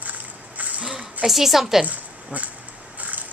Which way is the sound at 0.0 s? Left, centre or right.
Right.